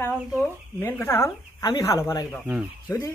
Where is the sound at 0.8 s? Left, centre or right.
Left.